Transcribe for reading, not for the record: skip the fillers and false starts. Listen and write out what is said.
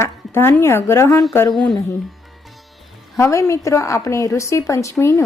ધાન્ય ગ્રહણ કરવું નહીં. હવે મિત્રો, આપણે ઋષિ પંચમીનું.